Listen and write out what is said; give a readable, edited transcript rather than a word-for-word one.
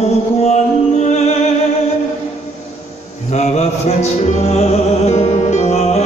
Quando è che va faccia.